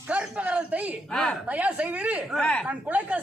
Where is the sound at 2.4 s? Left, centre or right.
Left.